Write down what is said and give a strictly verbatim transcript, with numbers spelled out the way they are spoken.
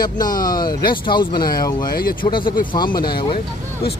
अपना rest house बनाया हुआ है या छोटा सा कोई फार्म बनाया हुआ है, तो इस।